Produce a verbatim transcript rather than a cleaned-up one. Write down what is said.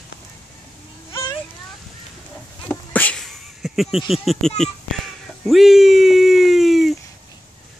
Whee!